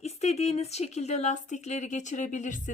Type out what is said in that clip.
İstediğiniz şekilde lastikleri geçirebilirsiniz.